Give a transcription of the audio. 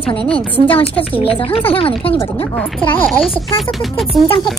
전에는 진정을 시켜주기 위해서 항상 사용하는 편이거든요. 아스트라의 에이시카 소프트 진정 팩.